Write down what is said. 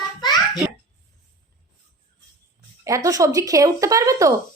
এত সবজি খেয়ে উঠতে পারবে তো?